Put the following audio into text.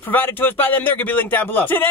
Provided to us by them. They're gonna be linked down below. Today,